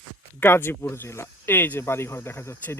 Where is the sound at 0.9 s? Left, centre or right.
Left.